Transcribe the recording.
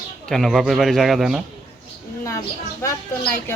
কেন বাপের বাড়ি জায়গা দেয় না? না, বাপ তো নাই।